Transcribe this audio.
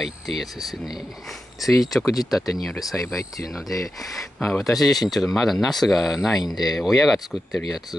っていうやつですね。垂直仕立てによる栽培っていうので、まあ、私自身ちょっとまだナスがないんで、親が作ってるやつ。